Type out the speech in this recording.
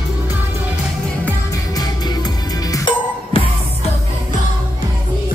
(no speech)